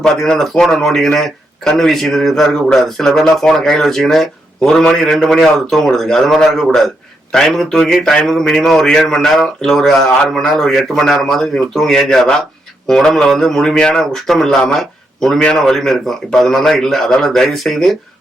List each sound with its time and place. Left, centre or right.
0.0 s speech: centre